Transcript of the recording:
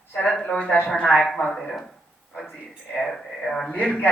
ಶರತ್ ಲೋಹಿತಾಶ್ವಣ್ಣ act ಮಲ್ದೆರ್. ಒಂಜಿ lead.